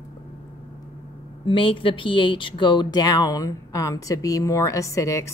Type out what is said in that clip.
make the pH go down to be more acidic.